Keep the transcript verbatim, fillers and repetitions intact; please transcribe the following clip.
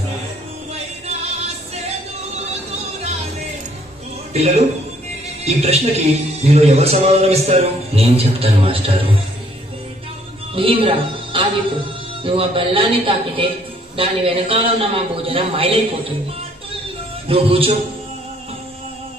పిల్లలు, ఈ ప్రశ్నకి మీలో ఎవరు సమాధానం ఇస్తారు? నేను చెప్తాను మాస్టారు. భీమ్రా, ఆగిపో. నువ్వు ఆ బల్లాన్ని తాకితే దాని వెనకాల ఉన్న మా భోజనం మైలైపోతుంది. నువ్వు కూర్చో.